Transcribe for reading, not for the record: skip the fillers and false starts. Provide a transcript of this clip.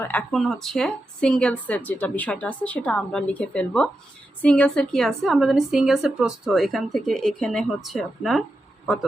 এখন হচ্ছে সিঙ্গেলসের যেটা বিষয়টা আছে সেটা আমরা লিখে ফেলবো। সিঙ্গেলসের কি আছে আমরা জানি, সিঙ্গেলসের প্রস্থ এখান থেকে এখানে হচ্ছে আপনার কত?